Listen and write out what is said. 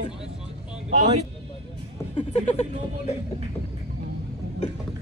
5।